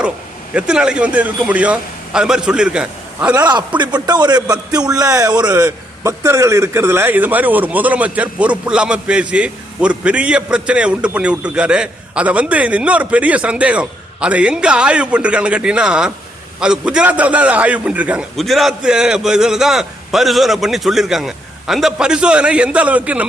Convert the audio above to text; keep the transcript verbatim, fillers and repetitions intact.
எத்தனை நாளைக்கு வந்து இருக்க முடியும்? அது மாதிரி சொல்லியிருக்கேன். அதனால அப்படிப்பட்ட ஒரு பக்தி உள்ள ஒரு பக்தர்கள் இருக்கிறதுல இது மாதிரி ஒரு முதலமைச்சர் பொறுப்பு இல்லாம பேசி ஒரு பெரிய பிரச்சனையை உண்டு பண்ணி விட்டுருக்காரு. அதை வந்து இன்னொரு பெரிய சந்தேகம், அதை எங்க ஆய்வு பண்ணிருக்காங்கன்னு கேட்டீங்கன்னா, அது குஜராத்தில் தான் அதை ஆய்வு பண்ணிருக்காங்க. குஜராத் இதில் தான் பரிசோதனை பண்ணி சொல்லியிருக்காங்க. அந்த பரிசோதனை எந்த அளவுக்கு.